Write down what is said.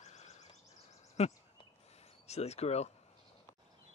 Silly squirrel.